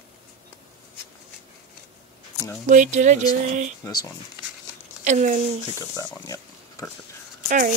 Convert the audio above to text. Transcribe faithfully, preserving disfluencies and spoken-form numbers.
No. Wait, did I do that? One. This one. And then pick up that one. Yep. Perfect. Alright.